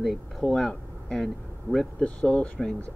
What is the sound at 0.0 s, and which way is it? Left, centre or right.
Speech, centre.